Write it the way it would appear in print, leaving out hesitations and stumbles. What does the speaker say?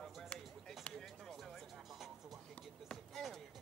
Damn.